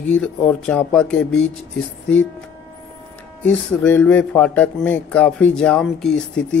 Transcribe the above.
और चांपा के बीच स्थित इस रेलवे फाटक में काफ़ी जाम की स्थिति।